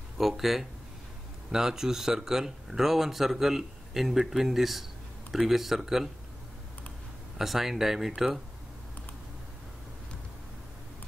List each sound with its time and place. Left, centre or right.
0.2 s speech: centre
7.3 s speech: centre